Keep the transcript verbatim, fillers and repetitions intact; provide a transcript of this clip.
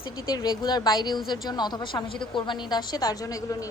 সিটিতে রেগুলার বাইরে ইউজের জন্য অথবা সামনে যেহেতু কোরবানি ঈদ আসছে, তার জন্য এগুলো নিয়ে।